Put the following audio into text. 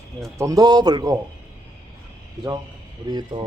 예, 돈도 벌고, 그죠? 우리 또.